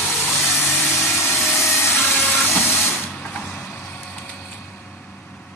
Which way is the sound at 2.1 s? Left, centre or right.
Left.